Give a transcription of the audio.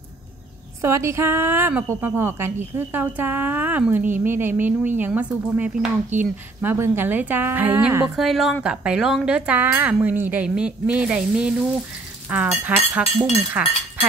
สวัสดีค่ะ มาพบมาพ้อกันอีกคือเก่าจ้า มื้อนี้เมย์ได้เมนูอิหยังมาสู่พ่อแม่พี่น้องกิน มาเบิ่งกันเลยจ้า ไผยังบ่เคยลองก็ไปลองเด้อจ้า มื้อนี้เมย์ได้เมนูผัดผักบุ้งค่ะ ผั